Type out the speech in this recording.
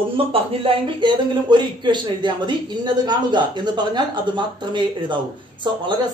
ഒന്നും പറഞ്ഞില്ല എങ്കിൽ ഏതെങ്കിലും ഒരു ഇക്വേഷൻ എഴുതിയാൽ മതി. ഇന്നത് കാണുക എന്ന് പറഞ്ഞാൽ അത് മാത്രമേ എഴുതാവൂ. സോ വളരെ